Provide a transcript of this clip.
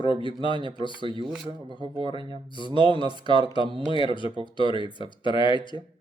Про об'єднання, про союзи обговорення. Знов у нас карта Мир вже повторюється втретє.